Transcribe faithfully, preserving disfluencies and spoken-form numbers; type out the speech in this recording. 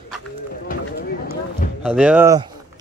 Adiós.